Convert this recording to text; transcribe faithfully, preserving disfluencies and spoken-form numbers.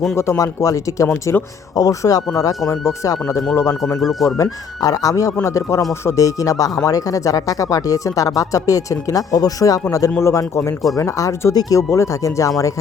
গুণগত মান কোয়ালিটি কেমন ছিল, অবশ্যই আপনারা কমেন্ট বক্সে আপনাদের মূল্যবান কমেন্টগুলো করবেন। আর আমি আপনাদের পরামর্শ দেই কিনা বা আমার এখানে যারা টাকা পাঠিয়েছেন তারা বাচ্চা পেয়েছেন কিনা, অবশ্যই আপনাদের মূল্যবান কমেন্ট করবেন। আর যদি কেউ বলে থাকেন যে আমার এখানে